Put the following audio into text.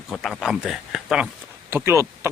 그거 딱 하면 돼. 딱 도끼로 딱.